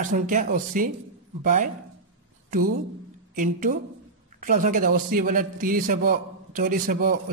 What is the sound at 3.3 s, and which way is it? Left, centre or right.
A man's voice, right.